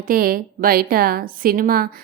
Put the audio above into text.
అయితే బయట సినిమా.